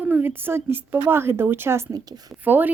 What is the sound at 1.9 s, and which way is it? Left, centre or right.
Speech, right.